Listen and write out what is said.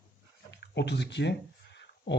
32.